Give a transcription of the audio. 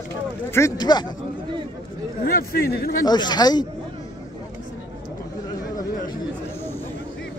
فين تذبح؟ فين؟ اش حي؟